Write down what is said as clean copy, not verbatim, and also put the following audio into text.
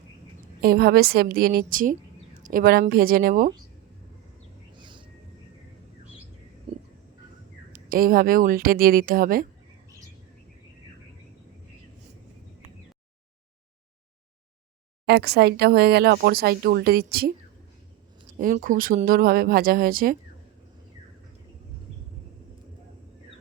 এইভাবে শেপ দিয়ে নিচ্ছি। এবার আমি ভেজে নেব। এইভাবে উল্টে দিয়ে দিতে হবে। এক সাইডটা হয়ে গেলে অপর সাইডটা উল্টে দিচ্ছি। খুব সুন্দরভাবে ভাজা হয়েছে।